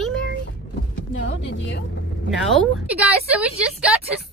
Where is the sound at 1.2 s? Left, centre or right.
Left.